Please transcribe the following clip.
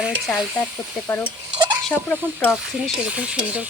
চালতার করতে পারো, সব রকম টক জিনিস এরকম সুন্দর।